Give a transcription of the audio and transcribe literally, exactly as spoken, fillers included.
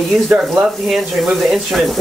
We used our gloved hands to remove the instrument.